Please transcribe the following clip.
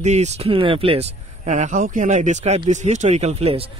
This place. How can I describe this historical place?